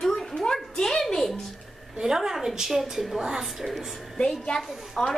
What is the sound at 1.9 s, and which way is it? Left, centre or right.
A woman's voice, centre.